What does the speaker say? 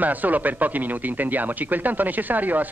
Ma solo per pochi minuti, intendiamoci, quel tanto necessario a